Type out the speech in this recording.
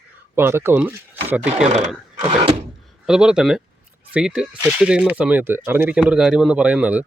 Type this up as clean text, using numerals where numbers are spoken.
അപ്പോൾ അതൊക്കെ ഒന്ന് ശ്രദ്ധിക്കേണ്ടതാണ്. ഓക്കെ, അതുപോലെ തന്നെ സീറ്റ് സെറ്റ് ചെയ്യുന്ന സമയത്ത് അറിഞ്ഞിരിക്കേണ്ട ഒരു കാര്യമെന്ന് പറയുന്നത്,